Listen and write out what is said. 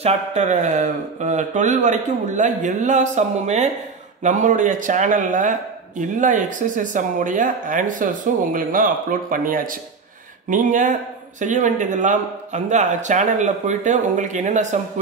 Chapter 12 வரைக்கும் உள்ள எல்லா சம்முமே நம்மளுடைய சேனலில் எல்லா எக்ஸசைஸ் சம்முடைய ஆன்சர்ஸும் உங்களுக்கு நான் அப்லோட் பண்ணியாச்சு. நீங்கள் செய்ய வேண்டியதெல்லாம் அந்த சேனலில் போயிட்டு உங்களுக்கு என்னென்ன சம்.